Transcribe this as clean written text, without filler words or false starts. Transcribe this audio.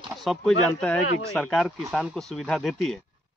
सब कोई जानता है कि सरकार किसान को सुविधा देती है।